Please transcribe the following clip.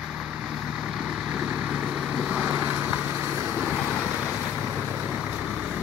(no speech)